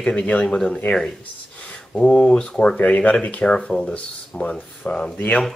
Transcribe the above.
You could be dealing with an Aries. Ooh, Scorpio, you got to be careful this month. The Emperor.